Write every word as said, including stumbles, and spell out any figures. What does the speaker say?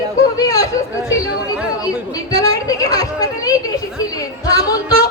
খুবই অসুস্থ ছিল, উনি তো বিদ্যালয়ের থেকে হাসপাতালেই বেশি ছিলেন। থামুন তো।